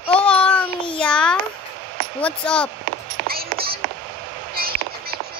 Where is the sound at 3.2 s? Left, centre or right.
Centre.